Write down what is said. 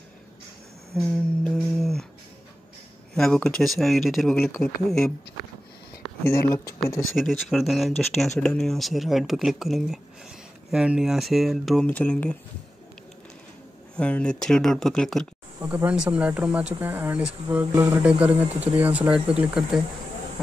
And यहाँ पे कुछ ऐसा इरेजर पर क्लिक करके इधर लग चुके थे, इरेज कर देंगे। जस्ट यहाँ से डन, यहाँ से राइट पे क्लिक करेंगे एंड यहाँ से ड्रॉ में चलेंगे and 3 dot पर क्लिक करके। ओके फ्रेंड्स, हम लाइटरूम आ चुके हैं एंड इसको क्लोज कटिंग करेंगे। तो चलिए यहाँ से लाइट पे क्लिक करते हैं।